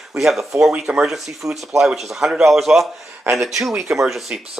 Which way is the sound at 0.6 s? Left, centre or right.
Centre.